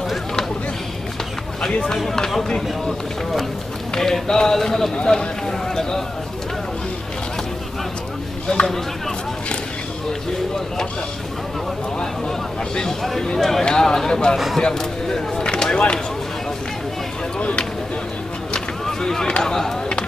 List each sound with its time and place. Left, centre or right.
2.0 s speech: centre
8.5 s speech: left
12.3 s speech: centre
17.4 s a sound: left
18.9 s a sound: centre
19.4 s chop: centre